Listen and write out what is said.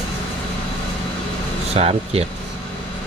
37